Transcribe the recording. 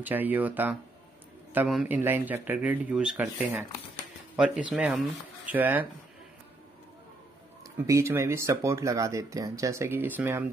चाहिए होता, तब हम inline injector grid use करते हैं। और इसमें हम जो है बीच में भी सपोर्ट लगा देते हैं, जैसे कि इसमें हम।